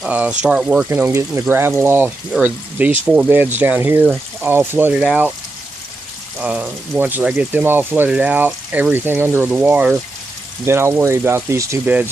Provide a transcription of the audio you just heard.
Start working on getting the gravel off, or these four beds down here all flooded out. Once I get them all flooded out, everything under the water, then I'll worry about these two beds.